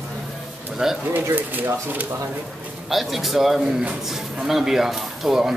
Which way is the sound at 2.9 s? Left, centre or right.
Centre.